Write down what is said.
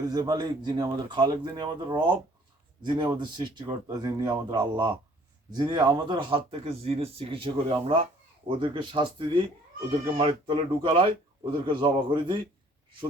যে মালিক, যিনি আমাদের খালেক, যিনি আমাদের রব, যিনি আমাদের সৃষ্টিকর্তা, যিনি আমাদের আল্লাহ, যিনি আমাদের হাত থেকে জিনের চিকিৎসা করে আমরা ওদেরকে শাস্তি দিই, ওদেরকে মাটির তলে ঢুকালাই, ওদেরকে জবা করে দিই।